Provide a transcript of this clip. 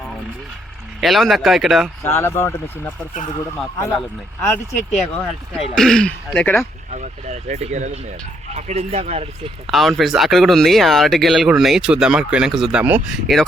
ఎలా ఉంది అక్క ఇక్కడ? చాలా బాగుంటుంది. చిన్నప్పటి నుండి కూడా మాకు పొలాలు ఉన్నాయి. అరటి చెట్టు ఏగో, అరటికాయలు. ఎక్కడ? అవి అక్కడ అరటి రెడ్ గెలలు ఉన్నాయి. అక్కడ ఉంది అక్కడ అరటి చెట్టు. అవును ఫ్రెండ్స్, అక్కడ కూడా ఉంది, అరటి గెలలు కూడా ఉన్నాయి. చూద్దాం, అక్కడ పోయినాక చూద్దాము. ఇక్కడ.